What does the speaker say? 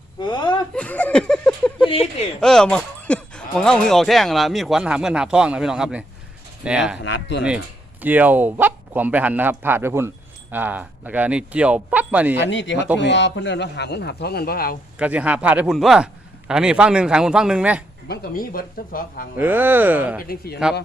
เออ อีหลีติ เออ มาเงาหือออกแท่งละมีขวัญหาบเงินหาบทองนะพี่น้องครับนี่ เนี่ย ถนัดตัวนั้น นี่เกี่ยววับขวมไปหันนะครับพาดไปพุ่น แล้วก็นี่เกี่ยวปั๊บมานี่ อันนี้ติครับ มาตกนี่ ที่ว่าเพิ่นเอิ้นว่าหาบเงินหาบทองกันบ่เอา ก็สิหาบพาดไปพุ่นตัวข้างนี้ฝั่งหนึ่งข้างพุ่นฝั่งหนึ่งไหม มันก็มีเบิดทั้งสองข้าง เออ เป็นจังซี่ ครับ